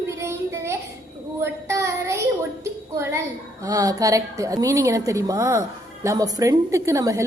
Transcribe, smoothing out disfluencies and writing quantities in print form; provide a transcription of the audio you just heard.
விரைந்ததே ஒட்டாரை ஒட்டிக் கொளல். Correct. Meaning என்ன தெரியுமா? நம்ம ஃப்ரெண்டுக்கு நம்ம ஹெல்ப்.